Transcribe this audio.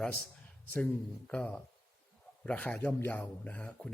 รัสซึ่งก็ ราคาย่อมเยานะฮะคุณ